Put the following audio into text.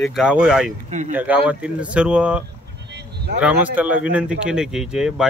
जे गावं आहे त्या गावातील सर्व ग्रामस्थांना विनंती केली की जे.